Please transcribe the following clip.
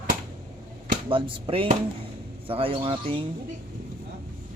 Valve spring, saka yung ating